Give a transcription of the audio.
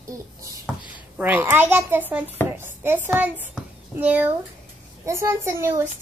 Each. Right. I got this one first. This one's new. This one's the newest.